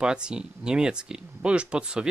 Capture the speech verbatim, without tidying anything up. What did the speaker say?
Okupacji niemieckiej, bo już pod